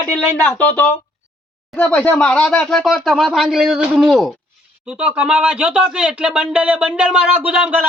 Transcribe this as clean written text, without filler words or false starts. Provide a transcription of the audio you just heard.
લઈને નાખતો તો. એટલા પૈસા મારા હતા એટલે કોઈ તમારા પાંચ લઈ જતો તું હું. તું તો કમાવા જોતો કે એટલે બંડલે બંડલ મારા ગુદામ ગલા.